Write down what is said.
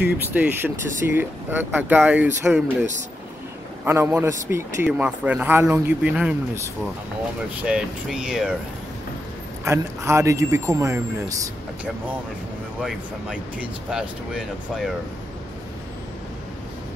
Tube station to see a guy who's homeless, and I want to speak to you, my friend. How long you been homeless for? I'm homeless 3 years. And how did you become homeless? I came homeless when my wife and my kids passed away in a fire.